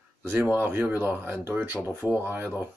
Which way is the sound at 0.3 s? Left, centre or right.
Right.